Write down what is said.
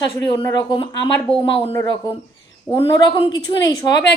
শাশুড়ি অন্যরকম, আমার বৌমা অন্যরকম, অন্যরকম কিছু নেই, সব।